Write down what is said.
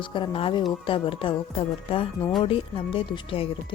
ನಾವೇ ಹೋಗ್ತಾ ಬರ್ತಾ ಹೋಗ್ತಾ ಬರ್ತಾ ನೋಡಿ ನಮ್ಮದೇ ದೃಷ್ಟಿಯಾಗಿರುತ್ತೆ.